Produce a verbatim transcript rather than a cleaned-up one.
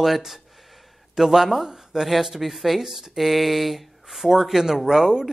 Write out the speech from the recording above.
It dilemma that has to be faced, a fork in the road.